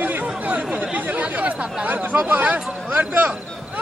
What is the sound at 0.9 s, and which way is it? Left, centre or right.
Chatter, right.